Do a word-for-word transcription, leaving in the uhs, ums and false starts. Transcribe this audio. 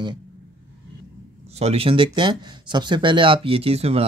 Solution देखते हैं। सबसे पहले आप ये चीज़ में बना।